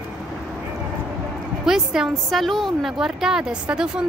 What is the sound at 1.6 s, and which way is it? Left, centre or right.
A woman's voice, centre.